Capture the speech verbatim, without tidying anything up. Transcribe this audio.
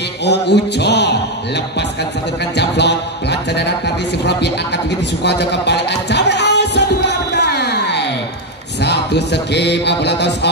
Oh Uco lepaskan satu kan Jamblong pelan darat tadi si Robi angkat begitu Sukoco kembali ancam satu bola satu skema bola tos.